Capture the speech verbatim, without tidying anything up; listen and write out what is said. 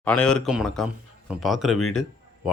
அனைவருக்கும் வணக்கம். நம்ம பார்க்குற வீடு.